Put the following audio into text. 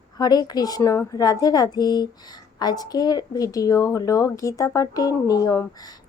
হরে কৃষ্ণ, রাধে রাধে। আজকের ভিডিও হলো গীতা পাঠের নিয়ম।